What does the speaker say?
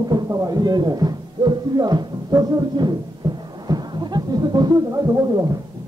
いいね、いいね。よし、次は年寄りチーム。決して年寄りじゃないと思うけど。